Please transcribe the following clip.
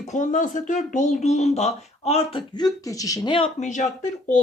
Kondansatör dolduğunda artık yük geçişi ne yapmayacaktır?